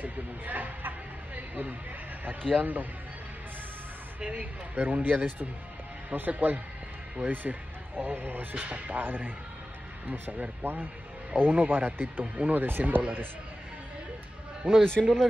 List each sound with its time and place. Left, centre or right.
0.0 s speech: right
4.2 s speech: right
5.0 s speech: right
8.0 s speech: right
8.5 s speech: right
8.9 s speech: right
14.9 s a man's voice: centre